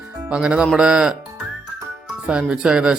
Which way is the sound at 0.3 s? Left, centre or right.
Centre.